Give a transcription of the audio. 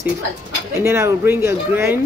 And then I will bring a grain.